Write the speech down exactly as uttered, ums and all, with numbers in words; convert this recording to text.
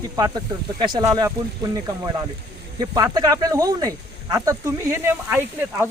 ती पातक ठरतं. कशाला आलोय आपण? पुण्य कमवायला आलोय. हे पातक आपल्याला होऊ नये. आता तुम्ही हे नियम ऐकलेत. अजून.